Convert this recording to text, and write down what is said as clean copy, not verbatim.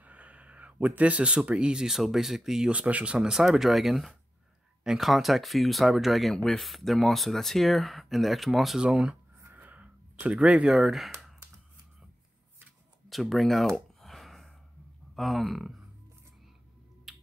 With this, it's super easy. So basically, you'll special summon Cyber Dragon and contact fuse Cyber Dragon with their monster that's here in the extra monster zone to the graveyard to bring out